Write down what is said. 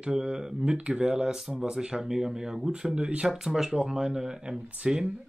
Mit Gewährleistung, was ich halt mega, mega gut finde. Ich habe zum Beispiel auch meine M10.